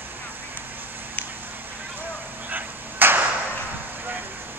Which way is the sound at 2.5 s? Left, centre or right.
Right.